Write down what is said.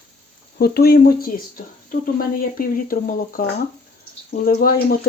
Готуємо тісто. Тут у мене є пів літру молока. Вливаємо.